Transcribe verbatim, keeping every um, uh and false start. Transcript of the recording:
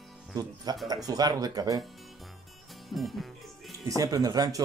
Su, su jarro de café. Y siempre en el rancho.